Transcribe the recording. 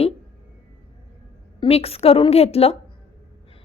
Mix करून घेतलं.